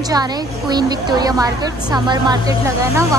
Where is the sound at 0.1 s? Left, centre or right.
Centre.